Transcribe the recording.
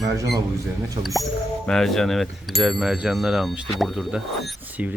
Mercan avı üzerine çalıştık. Mercan, evet. Güzel mercanlar almıştı Burdur'da. Sivri.